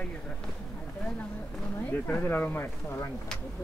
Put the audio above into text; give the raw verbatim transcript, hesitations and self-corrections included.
Detrás de la loma esta blanca.